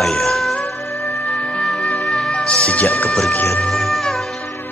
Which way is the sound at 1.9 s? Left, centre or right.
Left.